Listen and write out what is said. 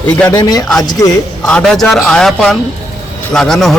এই গার্ডেনে আজকে 8000 আয়াপান লাগানো হবে।